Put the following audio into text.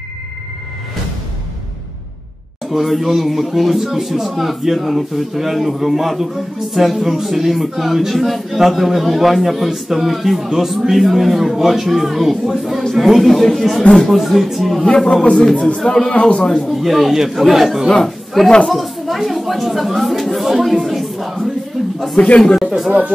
Району в Микулицьку сільську об'єднану територіальну громаду з центром в селі Микуличі та делегування представників до спільної робочої групи. Будуть якісь пропозиції? Є пропозиції. Ставлю на голосування. Є. Да. Будь ласка. Голосуванням хочу запросити свого юриста. Тихенько. Села.